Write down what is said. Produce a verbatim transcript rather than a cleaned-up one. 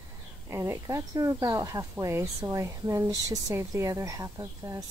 And it got through about halfway, so I managed to save the other half of the